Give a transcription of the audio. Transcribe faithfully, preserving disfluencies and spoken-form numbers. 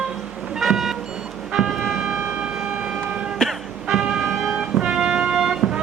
(no speech)